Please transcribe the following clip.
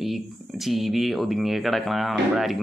ഈ ചീവി ഒതുങ്ങി കിടക്കണ കാണുമ്പോഴായിരിക്കും.